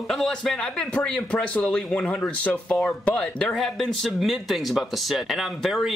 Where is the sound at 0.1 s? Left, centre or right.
Centre.